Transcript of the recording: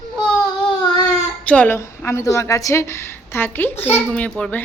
চলো আমি তোমার কাছে থাকি, তুমি ঘুমিয়ে পড়বে।